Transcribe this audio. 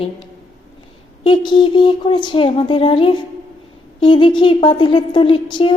এ কি বিয়ে করেছে আমাদের আরিফ? এ দেখি পাতিলের তলির চেয়েও।